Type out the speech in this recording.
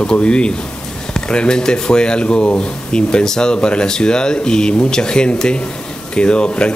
Tocó vivir. Realmente fue algo impensado para la ciudad y mucha gente quedó prácticamente.